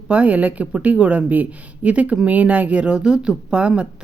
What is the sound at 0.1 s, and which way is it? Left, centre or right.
Speech, right.